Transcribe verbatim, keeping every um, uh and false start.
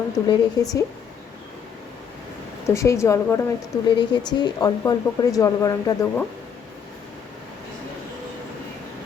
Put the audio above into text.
তুলে রেখেছি। তো সেই জল গরম একটু তুলে রেখেছি, অল্প অল্প করে জল গরমটা দেবো।